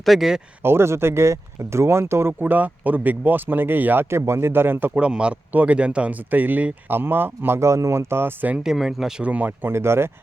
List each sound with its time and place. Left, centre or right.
0.0 s speech: centre
0.6 s speech: right
4.9 s speech: centre
8.5 s speech: centre
9.2 s speech: right
9.6 s speech: right